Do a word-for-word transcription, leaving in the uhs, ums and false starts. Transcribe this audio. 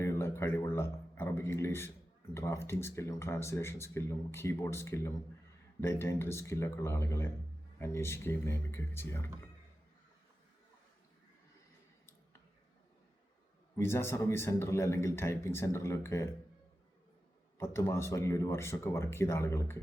ഉള്ള കഴിവുള്ള Arabic English drafting സ്കില്ലും translation സ്കില്ലും keyboard സ്കില്ലും data entry സ്കില്ലൊക്കെ ഉള്ള ആളുകളെ അന്വേഷിക്കുകയും നിയമിക്കുകയൊക്കെ ചെയ്യാറുണ്ട്. വിസ സർവീസ് സെൻറ്ററിൽ അല്ലെങ്കിൽ ടൈപ്പിംഗ് സെൻറ്ററിലൊക്കെ പത്ത് മാസം അല്ലെങ്കിൽ ഒരു വർഷമൊക്കെ വർക്ക് ചെയ്ത ആളുകൾക്ക്.